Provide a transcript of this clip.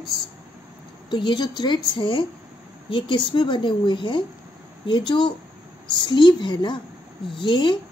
तो ये जो थ्रेड्स हैं ये किस में बने हुए हैं? ये जो स्लीव है ना, ये।